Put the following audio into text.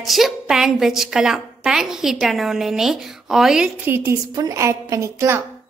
Pan வச்சுக்கலாம். Pan heat ஆன உடனே oil 3 teaspoon add பண்ணிக்கலாம்.